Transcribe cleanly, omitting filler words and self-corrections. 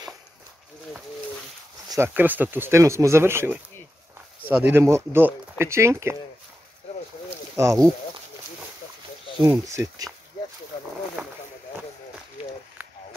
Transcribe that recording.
Sa krsta tu stenu smo završili. Sad idemo do pećinke. Au, sunce ti.